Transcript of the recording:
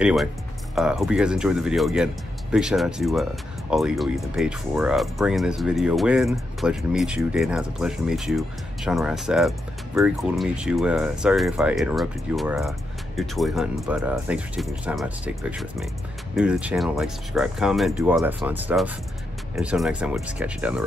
Anyway, hope you guys enjoyed the video again. Big shout out to All Ego Ethan Page for bringing this video in. Pleasure to meet you. Danhausen, pleasure to meet you. Sean Rassat, very cool to meet you. Sorry if I interrupted your toy hunting, but thanks for taking your time out to take a picture with me. New to the channel, like, subscribe, comment, do all that fun stuff. And until next time, we'll just catch you down the road.